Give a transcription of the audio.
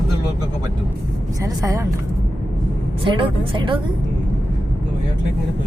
ഉള്ളവർക്കൊക്കെ പറ്റും. ചില സ്ഥലമുണ്ട്. സൈഡ് സൈഡ് നോക്ക്. വയനാട്ടിലേക്ക് ഇങ്ങനെ.